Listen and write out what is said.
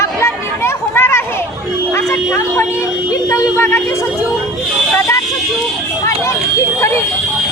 आपला निर्णय होणार आहे असं ठामपणे वित्त विभागाचे सचिव, प्रधान सचिव माननीय नितीन खरीक.